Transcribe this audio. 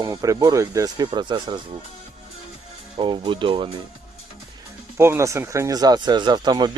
Прибору, як DSP процесор звук вбудований. Повна синхронізація з автомобілем.